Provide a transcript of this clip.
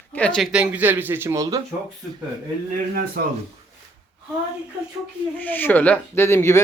Gerçekten güzel bir seçim oldu. Çok süper. Ellerine sağlık. Harika, çok iyi hemen. Şöyle dediğim gibi.